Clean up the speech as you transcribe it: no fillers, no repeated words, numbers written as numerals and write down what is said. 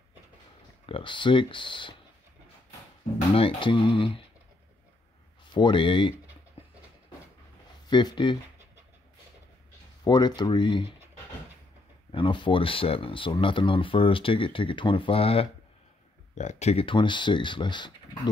Got a 6, 19, 48, 50, 43, and a 47. So nothing on the first ticket, ticket 25. Got ticket 26. Let's do